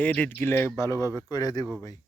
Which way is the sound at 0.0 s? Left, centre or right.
Left.